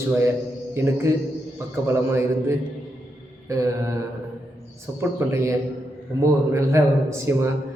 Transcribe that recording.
சிவாய. எனக்கு பக்கபலமாக இருந்து சப்போர்ட் பண்ணுறீங்க. ரொம்ப ஒரு நல்ல ஒரு விஷயமா.